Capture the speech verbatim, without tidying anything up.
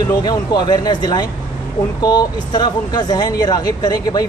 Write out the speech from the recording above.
लोग हैं उनको अवेयरनेस दिलाएं, उनको इस तरफ उनका जहन ये रागिब करें कि भाई।